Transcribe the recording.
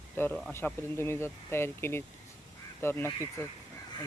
तर अशा पद्धतीने तुम्ही जर तयारी केली तर नक्कीच.